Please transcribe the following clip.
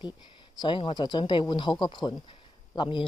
啲，所以我就準備換好個盤，淋完。